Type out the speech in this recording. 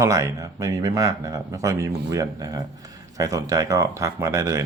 ท่าไหร่นะไม่มีไม่มากนะครับ ไม่ค่อยมีหมุนเวียนนะฮะใครสนใจก็ทักมาได้เลย